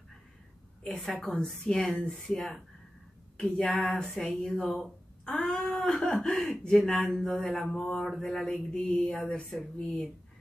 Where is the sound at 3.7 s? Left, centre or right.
Centre.